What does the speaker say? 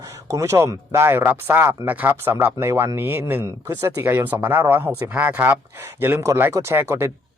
คุณผู้ชมได้รับทราบนะครับสำหรับในวันนี้ 1 พฤศจิกายน 2565 ครับ อย่าลืมกดไลค์กดแชร์กดติด